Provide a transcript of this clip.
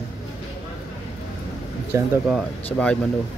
អញ្ចឹងទៅក៏ច្បាយមនុស្ស។